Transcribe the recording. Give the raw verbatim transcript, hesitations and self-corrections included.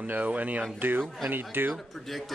No, any on dew? Any dew?